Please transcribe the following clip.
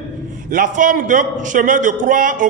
La forme d'un chemin de croix.